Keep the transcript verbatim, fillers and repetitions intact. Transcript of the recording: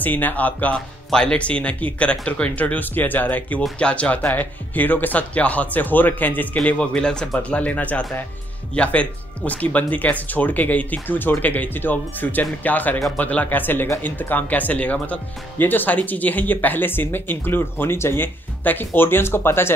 Scene है, आपका pilot scene है कि करेक्टर को इंट्रोड्यूस किया जा रहा है कि वो क्या चाहता है, हीरो के साथ क्या हादसे हो रखे हैं जिसके लिए वो विलन से बदला लेना चाहता है, या फिर उसकी बंदी कैसे छोड़ के गई थी, क्यों छोड़ के गई थी, तो अब फ्यूचर में क्या करेगा, बदला कैसे लेगा, इंतकाम कैसे लेगा। मतलब ये जो सारी चीज़ें हैं ये पहले सीन में इंक्लूड होनी चाहिए ताकि ऑडियंस को पता चले।